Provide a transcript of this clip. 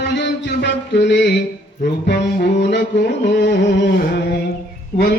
పూజించు భక్తుని రూపంబునకును.